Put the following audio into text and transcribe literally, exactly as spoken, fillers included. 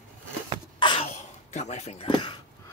Ow! Got my finger.